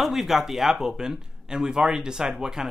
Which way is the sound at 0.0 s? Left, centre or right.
Centre.